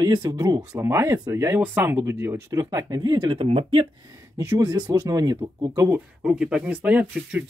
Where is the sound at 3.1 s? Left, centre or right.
Right.